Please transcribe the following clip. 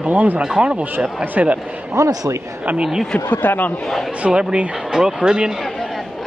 Belongs on a Carnival ship. I say that honestly. I mean, you could put that on Celebrity, Royal Caribbean.